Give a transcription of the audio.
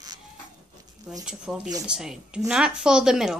You're going to fold the other side. Do not fold the middle.